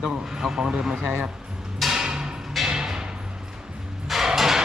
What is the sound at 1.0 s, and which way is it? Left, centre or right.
Speech, right.